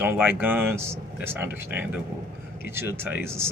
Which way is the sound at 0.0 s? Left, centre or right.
Centre.